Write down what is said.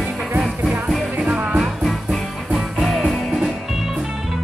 Keep the girls, keep your music, all right.